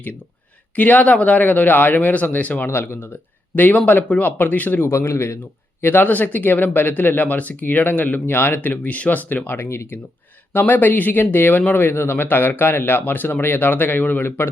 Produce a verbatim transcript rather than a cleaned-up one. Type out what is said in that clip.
കിരാത അവതാര കഥ ഒരു ആഴമേറിയ സന്ദേശമാണ് നൽകുന്നത്. ദൈവം പലപ്പോഴും അപ്രതീക്ഷിത രൂപങ്ങളിൽ വരുന്നു. യഥാർത്ഥ ശക്തി കേവലം ബലത്തിലല്ല, മറിച്ച് കീഴടങ്ങലിലും ജ്ഞാനത്തിലും വിശ്വാസത്തിലും അടങ്ങിയിരിക്കുന്നു. നമ്മെ പരീക്ഷിക്കാൻ ദേവന്മാർ വരുന്നത് നമ്മെ തകർക്കാനല്ല, മറിച്ച് നമ്മുടെ യഥാർത്ഥ കഴിവുകൾ വെളിപ്പെടുത്താൻ.